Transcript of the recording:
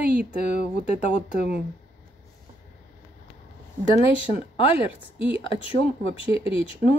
Вот это вот Donation Alerts и о чем вообще речь? Ну,